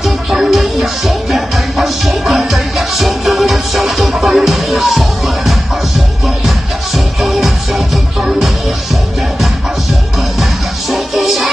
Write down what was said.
It for me, shake it, oh shake it, shake it up, shake it for me, shake it, oh shake it, shake it up, shake it for me, shake it, oh shake it, shake it.